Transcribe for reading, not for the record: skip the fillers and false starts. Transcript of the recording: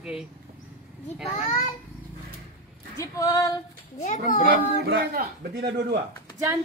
Oke. Jipul. Jipul. Jipul. Betina dua-dua.